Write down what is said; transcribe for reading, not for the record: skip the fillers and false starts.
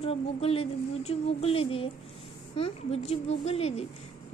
బుగ్గలేదు, బుజ్జి బుగ్గలేదు, బుజ్జి బుగ్గలేదు.